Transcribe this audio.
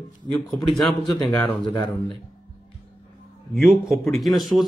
यो खोपडी जहाँ पुग्छ त्यहाँ गाह्रो हुन्छ, गाह्रो हुनेलाई। यो खोपडी किन सोच।